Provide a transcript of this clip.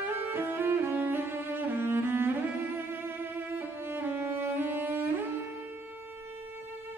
(no speech)